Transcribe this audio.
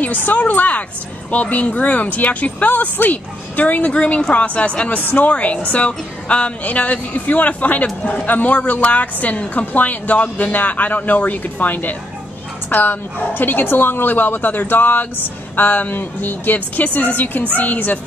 He was so relaxed while being groomed, he actually fell asleep during the grooming process and was snoring. So, you know, if you want to find a more relaxed and compliant dog than that, I don't know where you could find it. Teddy gets along really well with other dogs. He gives kisses, as you can see. He's a